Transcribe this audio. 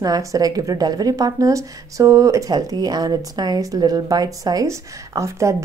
Snacks that I give to delivery partners. So it's healthy and it's nice little bite size. After that,